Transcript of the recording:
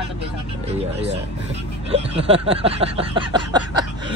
Iya.